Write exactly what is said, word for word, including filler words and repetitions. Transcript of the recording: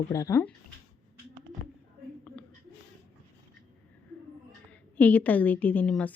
ಬಿಡೋಣ. ಹೀಗೆ ತೆಗೆದಿಟ್ಟಿದ್ದೀನಿ ಮಸಾಲೆ.